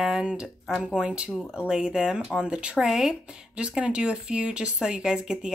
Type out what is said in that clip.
And I'm going to lay them on the tray. I'm just going to do a few just so you guys get the